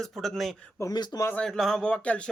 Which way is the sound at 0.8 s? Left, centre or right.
Left.